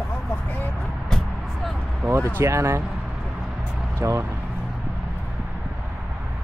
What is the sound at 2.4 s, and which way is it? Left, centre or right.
Speech, right.